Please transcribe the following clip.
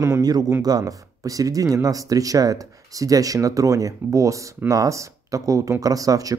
Миру гунганов. Посередине нас встречает сидящий на троне босс Нас, такой вот он красавчик.